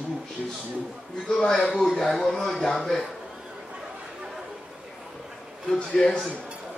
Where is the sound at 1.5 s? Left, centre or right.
Centre.